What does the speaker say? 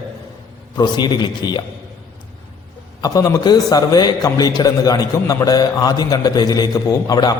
Proceed click ചെയ്യാം. അപ്പോൾ നമുക്ക് സർവേ കംപ്ലീറ്റഡ് എന്ന് കാണിക്കും. നമ്മുടെ ആദ്യം കണ്ട പേജിലേക്ക് പോകും. അവിടെ.